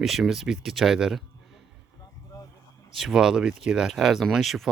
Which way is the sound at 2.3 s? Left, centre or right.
Left.